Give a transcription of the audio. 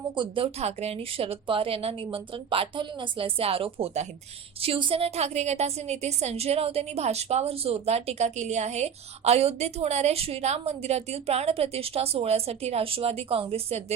उद्धव ठाकरे यांनी शरद पवार यांना निमंत्रण पाठवले नसल्याचे आरोप होत आहेत. शिवसेना ठाकरे गटाचे नेते संजय राऊत यांनी भाजपावर जोरदार टीका केली आहे. अयोध्येत होणाऱ्या श्रीराम मंदिरातील प्राणप्रतिष्ठा सोहळ्यासाठी राष्ट्रवादी काँग्रेसचे अध्यक्ष.